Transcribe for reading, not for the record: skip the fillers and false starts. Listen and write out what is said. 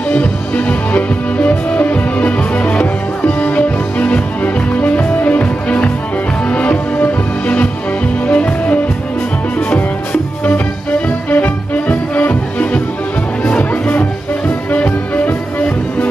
(no speech)